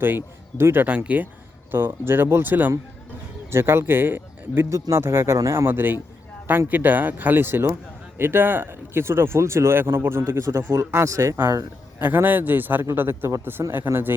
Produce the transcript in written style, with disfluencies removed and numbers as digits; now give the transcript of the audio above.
এই দুইটা টাঙ্কি। তো যেটা বলছিলাম যে কালকে বিদ্যুৎ না থাকার কারণে আমাদের এই টাঙ্কিটা খালি ছিল, এটা কিছুটা ফুল ছিল, এখনো পর্যন্ত কিছুটা ফুল আছে। আর এখানে যে সার্কেলটা দেখতে পারতেছেন, এখানে যে